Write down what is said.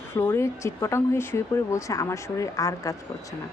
ফ্লোরে চিটপটাং হয়ে শুয়ে পড়ে বলছে আমার শরীর আর কাজ করছে না।